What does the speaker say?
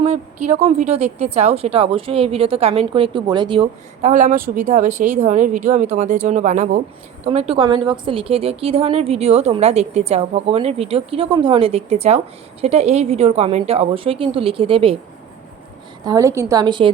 কীরকম ভিডিও দেখতে চাও সেটা অবশ্যই এই ভিডিওতে কমেন্ট করে একটু বলে দিও, তাহলে আমার সুবিধা হবে, সেই ধরনের ভিডিও আমি তোমাদের জন্য বানাবো। তোমরা একটু কমেন্ট বক্সে লিখে দিও কী ধরনের ভিডিও তোমরা দেখতে চাও, ভগবানের ভিডিও কীরকম ধরনের দেখতে চাও সেটা এই ভিডিওর কমেন্টে অবশ্যই কিন্তু লিখে দেবে, তাহলে কিন্তু আমি সেই